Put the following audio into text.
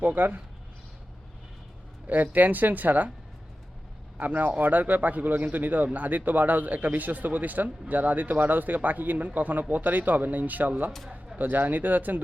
প্রকার টেনশন ছাড়া আপনারা অর্ডার করে পাখিগুলো কিন্তু নিতে পারবেন। আদিত্য বার্ড হাউস একটা বিশ্বস্ত প্রতিষ্ঠান। যারা আদিত্য বার্ড হাউস থেকে পাখি কিনবেন কখনো প্রতারিত হবেন না ইনশাআল্লাহ। তো যারা নিতে যাচ্ছেন।